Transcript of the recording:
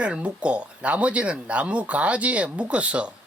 묶고 나머지는 나무 가지에 묶어서.